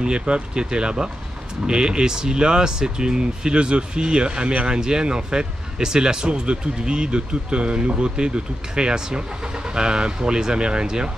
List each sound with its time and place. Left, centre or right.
0.0 s speech: right
8.7 s speech: right